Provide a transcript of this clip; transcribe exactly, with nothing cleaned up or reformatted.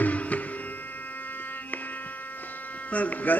ग।